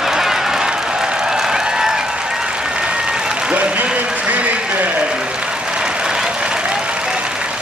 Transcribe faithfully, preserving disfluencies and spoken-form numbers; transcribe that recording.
The Human Tanning Bed.